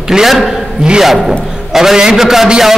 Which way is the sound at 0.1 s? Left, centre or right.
Centre.